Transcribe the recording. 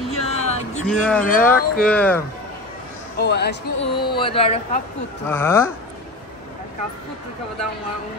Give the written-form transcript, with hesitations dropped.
Que Caraca! Oh, acho que o Eduardo vai ficar puto. Aham. Vai ficar puto que eu vou dar um